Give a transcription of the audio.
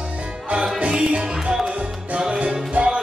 I need dollar, dollar, dollar.